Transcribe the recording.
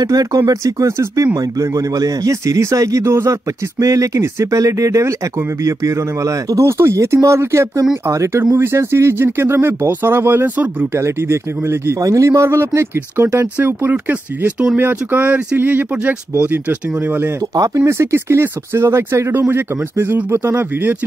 To head combat sequences भी mind blowing होने वाले हैं। ये सीरीज आएगी 2025 में, लेकिन इससे पहले डेयरडेविल एको में भी अपीयर होने वाला है। तो दोस्तों ये थी मार्वल की upcoming R-rated movies and series जिनके अंदर में बहुत सारा वायलेंस और ब्रूटैलिटी देखने को मिलेगी। फाइनली मार्वल अपने किड्स कंटेंट से ऊपर उठकर सीरियस टोन में आ चुका है और इसीलिए ये प्रोजेक्ट्स बहुत ही इंटरेस्टिंग होने वाले हैं। तो आप इनमें से किसके लिए सबसे ज्यादा एक्साइटेड हो मुझे कमेंट्स में जरूर बताना। वीडियो अच्छी